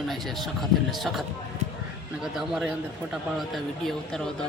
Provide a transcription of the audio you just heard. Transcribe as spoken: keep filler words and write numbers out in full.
મનાય છે સખત એટલે સખત. નકર તો અમારે અંદર ફોટા પાડવા હતા, વિડીયો ઉતારવા હતા.